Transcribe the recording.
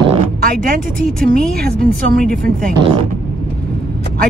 Identity to me has been so many different things. I